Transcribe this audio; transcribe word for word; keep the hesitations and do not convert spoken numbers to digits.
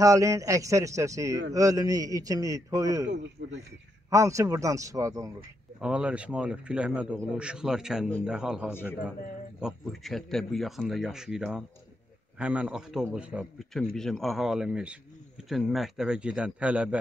Əhalinin əksər hissəsi, ölümü, itimi, toyu hamısı buradan istifadə olunur. Ağalar İsmayılov Güləhmədoğlu Işıqlar kəndində hal-hazırda bax bu kənddə bu yaxında yaşayıram. Həmən avtobusda bütün bizim əhalimiz, bütün məktəbə gedən tələbə.